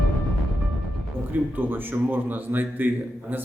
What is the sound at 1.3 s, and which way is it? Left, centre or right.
Speech, right.